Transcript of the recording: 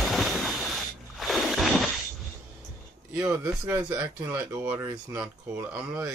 Yo, this guy's acting like the water is not cold. I'm like,